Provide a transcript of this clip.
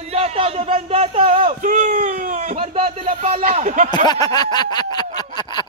Vendetta, difendete! Guardate la palla!